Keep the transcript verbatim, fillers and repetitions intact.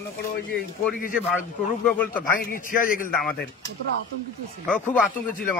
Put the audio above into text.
মনে করো ওই যে পড়ে গেছে রূপ বলতো ভাঙে গিয়ে ছিঁড়া যায় কিন্তু আমাদের। কতটা আতঙ্কিত ছিল? খুব আতঙ্কে ছিলাম।